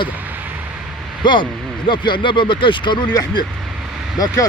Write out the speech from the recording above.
فاهم؟ هنا في عنابه ما كانش قانون يحميك، ما كان.